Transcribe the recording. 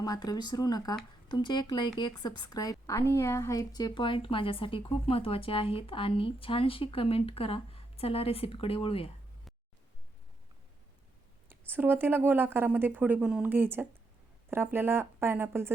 मात्र विसरू नका. तुमचे एक लाईक, एक सबस्क्राईब आणि या हाईपचे पॉईंट माझ्यासाठी खूप महत्त्वाचे आहेत आणि छानशी कमेंट करा. चला रेसिपीकडे वळूया. सुरुवातीला गोल आकारामध्ये फोडी बनवून घ्यायच्यात. तर आपल्याला पायनॅपलचं